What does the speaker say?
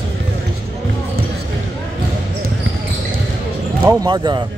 Oh, my God.